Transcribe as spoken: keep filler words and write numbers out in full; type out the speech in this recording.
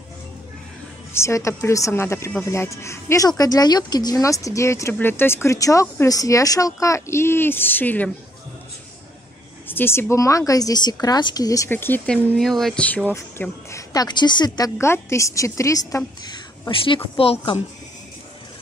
Все это плюсом надо прибавлять. Вешалка для юбки девяносто девять рублей. То есть крючок плюс вешалка и сшили. Здесь и бумага, здесь и краски, здесь какие-то мелочевки. Так, часы Тагга тысяча триста. Пошли к полкам.